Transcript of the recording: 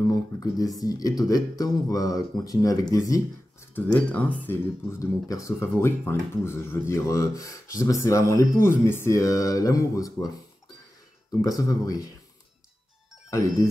Ne manque plus que Daisy et Toadette. On va continuer avec Daisy. Parce que Toadette, hein, c'est l'épouse de mon perso favori. Enfin, l'épouse, je veux dire. Je sais pas si c'est vraiment l'épouse, mais c'est l'amoureuse, quoi. Donc, perso favori. Allez, Daisy.